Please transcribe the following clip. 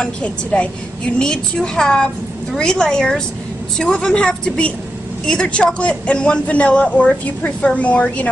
Cake today. You need to have 3 layers. 2 of them have to be either chocolate and 1 vanilla, or if you prefer more,